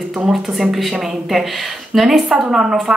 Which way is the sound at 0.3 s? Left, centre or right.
Centre.